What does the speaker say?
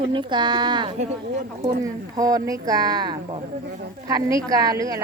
คุณนิกา คุณพรนิกาบอก พันนิกาหรืออะไร